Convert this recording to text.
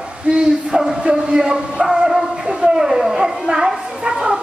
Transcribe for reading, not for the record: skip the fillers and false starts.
이상적이야, 바로 그거예요. 하지만 신사처럼.